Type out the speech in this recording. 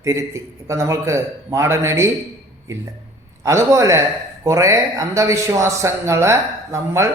തിരുത്തി. ഇപ്പം നമ്മൾക്ക് മാടനടി ഇല്ല. അതുപോലെ കുറേ അന്ധവിശ്വാസങ്ങൾ നമ്മൾ